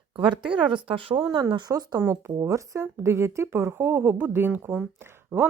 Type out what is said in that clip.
Квартира розташована на шостому поверсі дев'ятиповерхового будинку. Вона